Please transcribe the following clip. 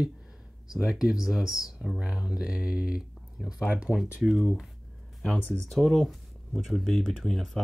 So that gives us around a 5.2 ounces total, which would be between a